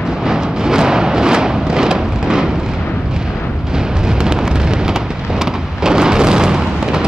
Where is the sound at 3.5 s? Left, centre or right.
Centre.